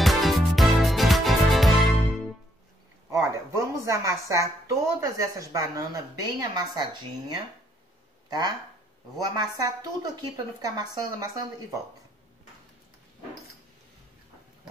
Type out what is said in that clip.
Olha, vamos amassar todas essas bananas bem amassadinha, tá? Eu vou amassar tudo aqui pra não ficar amassando, amassando e volto.